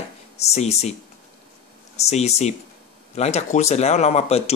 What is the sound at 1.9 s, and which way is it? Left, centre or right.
Speech, left.